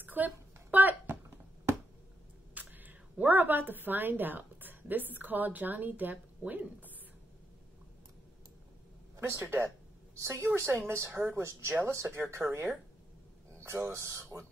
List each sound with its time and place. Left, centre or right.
0.0 s a sound: right
2.5 s speech: right
9.2 s a woman's voice: right
10.1 s a woman's voice: right
12.4 s speech: centre
13.6 s speech: right